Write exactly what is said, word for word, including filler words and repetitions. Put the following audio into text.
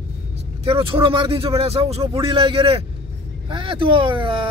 तेरो छोरो मारिदिन्छु भनेको छ, उसको बुढीलाई के अरे ए त्यो।